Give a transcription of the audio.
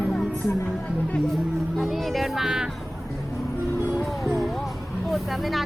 อันนี้เดินมา โอ้โหพูดจะไม่น่า